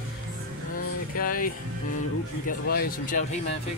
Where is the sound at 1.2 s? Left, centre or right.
Left.